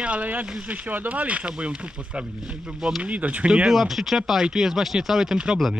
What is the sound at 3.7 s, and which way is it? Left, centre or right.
Speech, centre.